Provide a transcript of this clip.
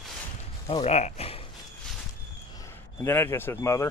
All right. And then it just says mother.